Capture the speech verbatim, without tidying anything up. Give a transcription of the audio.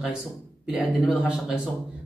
Shaqayso, bini-aadanimadu ha shaqayso.